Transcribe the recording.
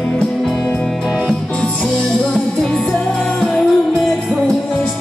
It's what desire will make foolish.